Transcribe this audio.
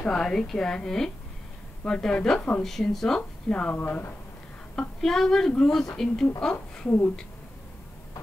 कार्य क्या हैं? What are the functions of flower? A flower grows into a fruit.